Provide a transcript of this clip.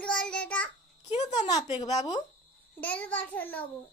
किन त नापेको बाबु?